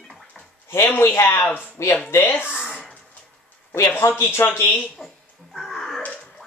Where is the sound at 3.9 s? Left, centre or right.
Left.